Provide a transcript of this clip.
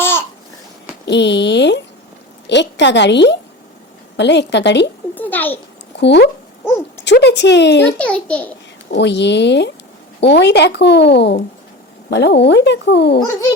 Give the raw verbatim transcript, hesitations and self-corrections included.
এ এক্কা গাড়ি, বলো এক্কা গাড়ি খুব ছুটেছে। ওয়ে ওই দেখো, বলো ওই দেখো।